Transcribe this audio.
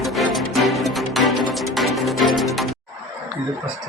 ಇದು ಫಸ್ಟ್.